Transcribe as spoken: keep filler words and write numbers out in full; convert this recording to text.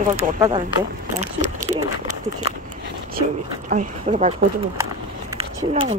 이걸 또 어디다 달는데? 그냥 치, 치, 그치. 침, 아이, 그래서 말 더듬어. 침낭은.